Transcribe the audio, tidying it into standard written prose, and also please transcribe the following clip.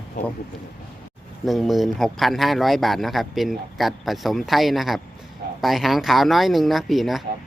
16,500 บาทนะครับ เป็นกัดผสมไทยนะครับ ปลายหางขาวน้อยหนึ่งนะพี่นะ ครับ